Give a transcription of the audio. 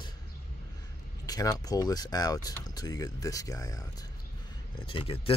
You cannot pull this out until you get this guy out. And until you get this